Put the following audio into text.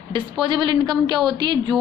Disposable income क्या होती है? जो